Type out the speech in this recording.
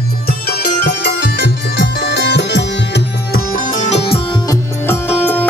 (no speech)